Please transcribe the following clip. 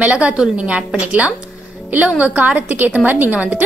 மிளகாத்தூள் நீங்கள் ஆட் பண்ணிக்கலாம். இல்லை உங்கள் காரத்துக்கு ஏற்ற மாதிரி நீங்கள் வந்துட்டு.